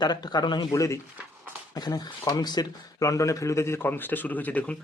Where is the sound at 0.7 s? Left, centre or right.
Left.